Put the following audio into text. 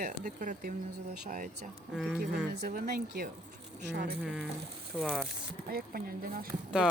Декоративно залишаються. Такі вони зелененькі шарики. Мгм. Клас. А як понять, де наша? Так.